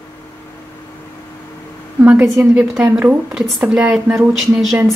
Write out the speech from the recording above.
Магазин VIPTime.ru представляет наручные женские.